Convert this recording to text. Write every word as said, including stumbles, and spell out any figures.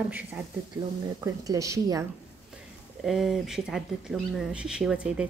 مشيت عدلت لهم، كنت العشية، آه، مشيت عدلت لهم شي شيوات. هيدا.